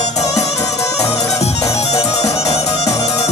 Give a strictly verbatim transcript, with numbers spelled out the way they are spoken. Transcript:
(no speech)